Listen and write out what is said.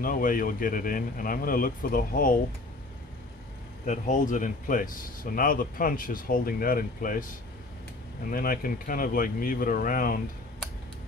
No way you'll get it in, and I'm going to look for the hole that holds it in place. So now the punch is holding that in place, and then I can kind of like move it around.